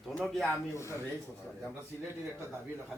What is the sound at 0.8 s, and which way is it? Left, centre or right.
Speech, left.